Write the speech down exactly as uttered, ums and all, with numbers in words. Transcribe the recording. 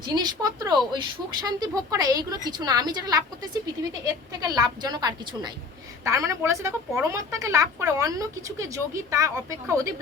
জিনিসপত্র, ওই সুখ শান্তি ভোগ করা, এইগুলো কিছু না। আমি যেটা লাভ করতেছি পৃথিবীতে এর থেকে লাভজনক আর কিছু নাই। তার মানে বলেছে দেখো, পরমাত্মাকে লাভ করে অন্য কিছুকে যোগী তা অপেক্ষা অধিক।